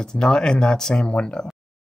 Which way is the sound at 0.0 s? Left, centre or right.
Centre.